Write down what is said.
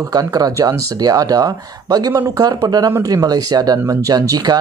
Kerajaan sedia ada bagi menukar Perdana Menteri Malaysia dan menjanjikan.